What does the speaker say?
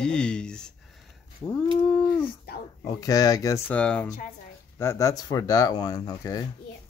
Jeez. Woo. Okay, I guess that's for that one. Okay. Yeah.